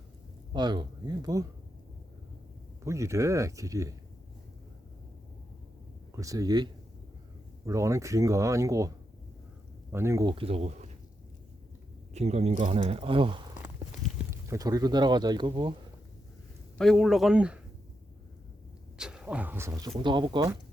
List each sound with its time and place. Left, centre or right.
0.5 s speech: centre
2.8 s speech: centre
6.1 s speech: centre
9.9 s speech: centre; by 10.8 s right
12.1 s speech: right
14.4 s speech: centre
16.7 s speech: centre
18.9 s speech: centre